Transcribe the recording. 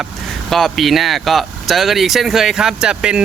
ก็ปีหน้าก็เจอกันอีกเช่นเคยครับ จะเป็น